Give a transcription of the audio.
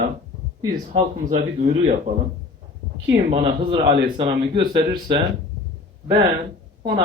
Biz halkımıza bir duyuru yapalım. Kim bana Hızır Aleyhisselam'ı gösterirse ben ona